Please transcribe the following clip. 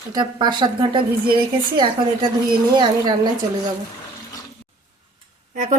এটা 5-7 ঘন্টা ভিজিয়ে রেখেছি। এখন এটা ধুয়ে নিয়ে আমি রান্নায় চলে যাব। এখন।